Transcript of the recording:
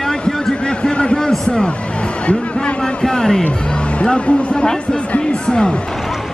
Anche oggi che è Ferragosto non può mancare l'appuntamento fisso.